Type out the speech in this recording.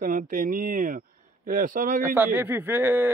Anteninha. É só não agredir. É saber viver.